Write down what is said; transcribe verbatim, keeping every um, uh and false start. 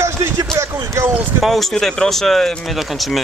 Każdy idzie po jakąś gałązkę. Połóż tutaj proszę, my dokończymy.